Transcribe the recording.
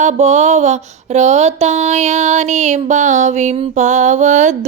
బోవ రోతాయని భావింపవద్దు.